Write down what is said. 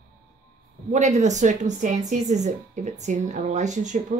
Whatever the circumstance is, if it's in a relationship.